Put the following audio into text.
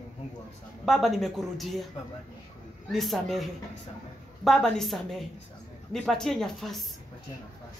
Mungu wa msamaha. Baba, nimekurudia, Baba, nimekurudia. Nisamehe. Nisamehe. Baba, nisamehe, Nisamehe. Nipatie nafasi. Nipatie nafasi.